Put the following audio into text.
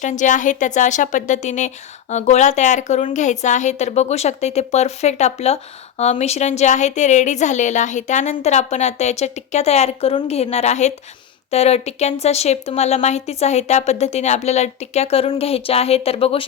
जे आहे त्याचा अशा पद्धतीने गोळा तयार करून घ्यायचा आहे. तर बघू शकता इथे परफेक्ट आपलं मिश्रण जे आहे ते रेडी झालेलं आहे. त्यानंतर आपण आता याच्या टिक्क्या तयार करून घेणार आहेत. तर टिक्क्यांचा शेप तुम्हाला माहितीच आहे, त्या पद्धतीने आपल्याला टिक्क्या करून घ्यायच्या आहे. तर बघू.